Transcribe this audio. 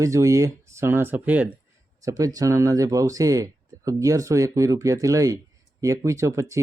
જોઈએ ચણા સફેદ. સફેદ ચણાના જે ભાવ છે 1121 રૂપિયાથી લઈ 2125.